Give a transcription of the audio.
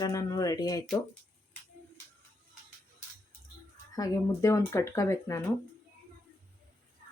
ನಾನು ರೆಡಿ ಆಯಿತು. ಹಾಗೆ ಮುದ್ದೆ ಒಂದು ಕಟ್ಕೋಬೇಕು ನಾನು.